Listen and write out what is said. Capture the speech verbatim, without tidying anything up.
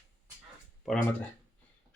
Параметри.